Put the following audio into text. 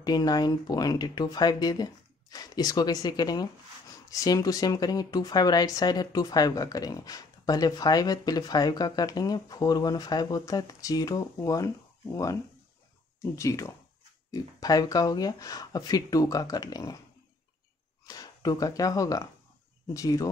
49.25 दे दे। इसको कैसे करेंगे, same to same करेंगे। 2 5 राइट साइड है, 2 5 का करेंगे, तो पहले 5 है तो पहले 5 का कर लेंगे, 4 1 5 होता है तो 0 1 1 0, 5 का हो गया। अब फिर 2 का कर लेंगे, 2 का क्या होगा 0।